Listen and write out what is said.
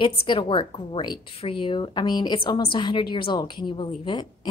It's going to work great for you. I mean, it's almost 100 years old. Can you believe it?